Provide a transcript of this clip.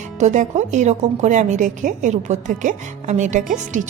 তো দেখো এরকম করে আমি রেখে এর উপর থেকে আমি এটাকে স্টিচ।